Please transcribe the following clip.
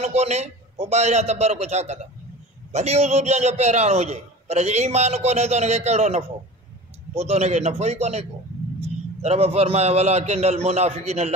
ڪونهي، پوء ٻاهريان تبرڪ ڇا ڪندا؟ ڀلي حضور جن جو پهراڻ هجي، پر جي ايمان ڪونهي ته ان کي ڪهڙو نفعو؟ پوء ته ان کي نفعو ئي ڪونهي ڪو. رب فرمايو ولڪن المنافقين.